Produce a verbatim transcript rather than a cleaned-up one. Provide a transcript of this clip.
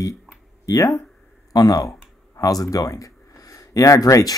Yeah? Or no? How's it going? Yeah, great.